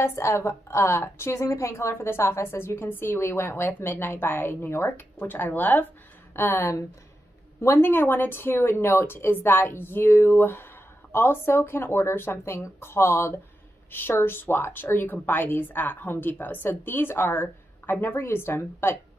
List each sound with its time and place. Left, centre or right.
0.0 s a woman's voice: left